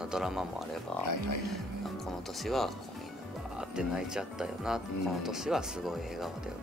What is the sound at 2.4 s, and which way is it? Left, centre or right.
Speech, centre.